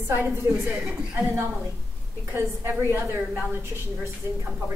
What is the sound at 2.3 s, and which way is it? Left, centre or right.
A woman's voice, right.